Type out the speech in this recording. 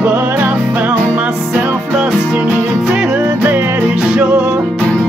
But I found myself lost and you didn't let it show.